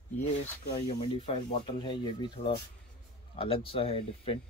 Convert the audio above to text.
ये इसका humidifier bottle है, ये भी थोड़ा अलग सा है, डिफरेंट।